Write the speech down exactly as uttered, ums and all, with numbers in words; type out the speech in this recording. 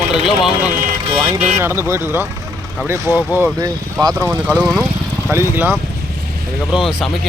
ஒன்றரை கிலோ வாங்கணும். இப்போ வாங்கிட்டு வந்து நடந்து போயிட்டுருக்குறோம். அப்படியே போக போக அப்படியே பாத்திரம் கொஞ்சம் கழுவணும், கழுவிக்கலாம். அதுக்கப்புறம் சமைக்க.